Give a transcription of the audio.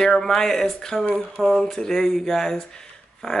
Jeremiah is coming home today, you guys.